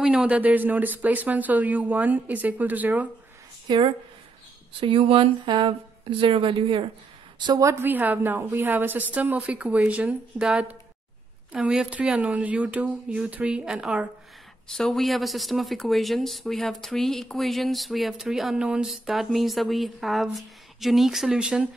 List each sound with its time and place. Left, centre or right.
0.0 s speech: centre
3.7 s speech: right
4.7 s speech: right
7.8 s speech: right
11.5 s speech: centre
14.7 s speech: centre